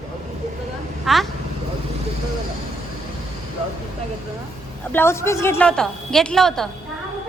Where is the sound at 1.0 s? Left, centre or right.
Centre.